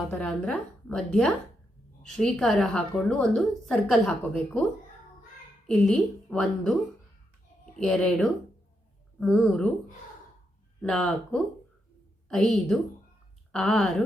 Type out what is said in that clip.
ಯಾವ ಥರ ಅಂದ್ರೆ ಮಧ್ಯ ಶ್ರೀಕಾರ ಹಾಕ್ಕೊಂಡು ಒಂದು ಸರ್ಕಲ್ ಹಾಕೋಬೇಕು. ಇಲ್ಲಿ 1, 2, 3, 4, 5, 6.